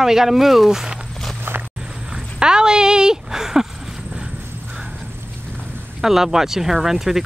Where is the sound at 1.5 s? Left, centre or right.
Right.